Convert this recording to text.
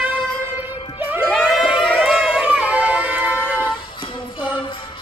Yeah.